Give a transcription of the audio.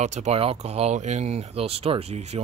To buy alcohol in those stores. If you